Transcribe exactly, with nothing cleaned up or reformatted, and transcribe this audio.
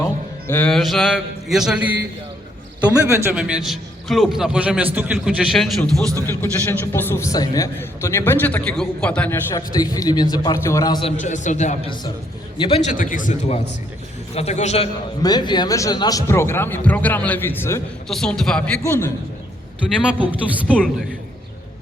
Że jeżeli to my będziemy mieć klub na poziomie stu kilkudziesięciu, dwustu kilkudziesięciu posłów w Sejmie, to nie będzie takiego układania się jak w tej chwili między partią Razem czy S L D a PiS-em. Nie będzie takich sytuacji. Dlatego, że my wiemy, że nasz program i program Lewicy to są dwa bieguny. Tu nie ma punktów wspólnych.